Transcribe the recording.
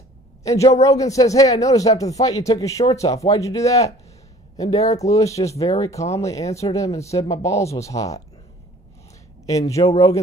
And Joe Rogan says, hey, I noticed after the fight you took your shorts off. Why'd you do that? And Derrick Lewis just very calmly answered him and said, my balls was hot. And Joe Rogan